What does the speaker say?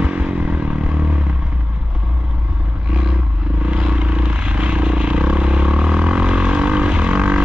(no speech)